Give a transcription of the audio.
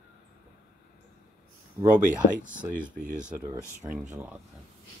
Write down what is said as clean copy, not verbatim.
Robbie hates these beers that are astringent like that.